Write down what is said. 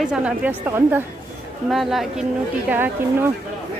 सबैजना व्यस्त हो नि त, माला किन्नु, टिका किन्नु।